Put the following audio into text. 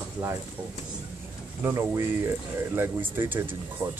Apply for? No, we like we stated in court.